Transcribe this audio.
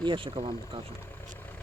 I jeszcze go wam pokażę.